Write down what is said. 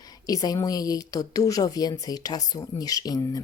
I zajmuje jej to dużo więcej czasu niż innym.